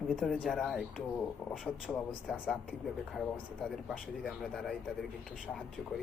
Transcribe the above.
ভিতরে যারা একটু অসচ্ছল অবস্থায় আছে, আর্থিকভাবে খারাপ অবস্থা, তাদের পাশে যদি আমরা দাঁড়াই, তাদেরকে একটু সাহায্য করি।